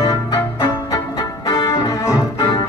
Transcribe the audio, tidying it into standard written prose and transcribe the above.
(no speech)